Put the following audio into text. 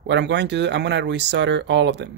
What I'm going to do, I'm going to resolder all of them.